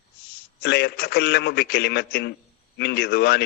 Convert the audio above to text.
ലയത്തകല്ലമു ബികലിമത്തിൻ മിൻ റിദ്വാനി.